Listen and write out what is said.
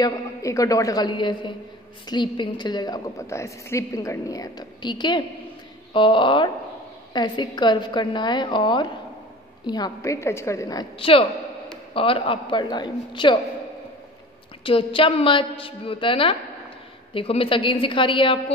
अब एक और डॉट लगा लीजिए, ऐसे स्लीपिंग चल जाएगा, आपको पता है ऐसे स्लीपिंग करनी है तब, ठीक है। और ऐसे कर्व करना है और यहाँ पे टच कर देना है च, और अपर लाइन च, जो चम्मच भी होता है ना। देखो मिस अगेन सिखा रही है आपको।